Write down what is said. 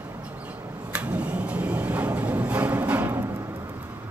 (no speech)